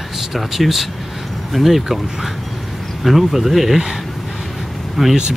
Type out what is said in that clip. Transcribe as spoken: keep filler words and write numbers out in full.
Statues, and they've gone. And over there, I used to